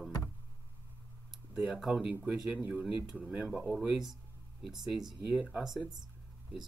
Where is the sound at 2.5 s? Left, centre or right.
Right.